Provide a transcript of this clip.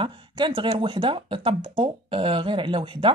كانت غير وحده طبقوا غير على وحده.